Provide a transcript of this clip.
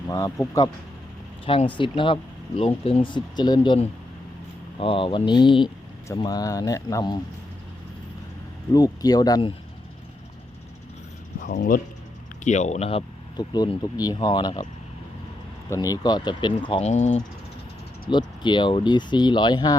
มาพบกับ ช่างสิทธิ์นะครับโรงกลึงสิทธิ์เจริญยนต์ ก็วันนี้จะมาแนะนำ ลูกเกลียวดัน ของรถเกี่ยวนะครับ ทุกรุ่นทุกยี่ห้อนะครับ ตัวนี้ก็จะเป็นของ รถเกี่ยว DC 105